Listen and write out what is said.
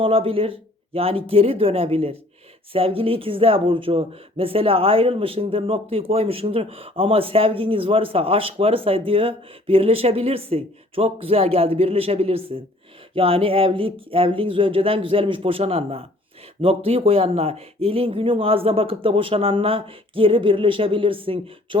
Olabilir. Yani geri dönebilir. Sevgili İkizler Burcu, mesela ayrılmışındır, noktayı koymuşsundur ama sevginiz varsa, aşk varsa diyor, birleşebilirsin. Çok güzel geldi, birleşebilirsin. Yani evliliğiniz önceden güzelmiş boşananla. Noktayı koyanla, elin günün ağzına bakıp da boşananla geri birleşebilirsin. Çok